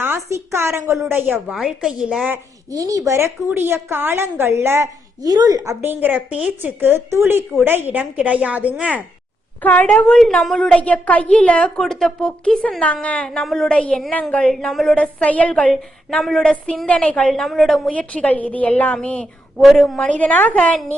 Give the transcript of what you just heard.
ராசிக்காரங்களுடைய வாழ்க்கையில இனி வரக்கூடிய காலங்கள்ல இருள் அப்படிங்கிற பேச்சுக்கு துளி கூட இடம் கிடையாதுங்க. கடவுள் நம்மளுடைய கையில கொடுத்த பொக்கிஷம் தாங்க நம்மளோட எண்ணங்கள், நம்மளோட செயல்கள், நம்மளோட சிந்தனைகள், நம்மளோட முயற்சிகள். இது எல்லாமே ஒரு மனிதனாக.